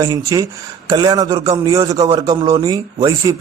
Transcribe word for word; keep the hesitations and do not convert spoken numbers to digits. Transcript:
నిర్వహించి కళ్యాణదుర్గం నియోజకవర్గంలోని వైసీపీ.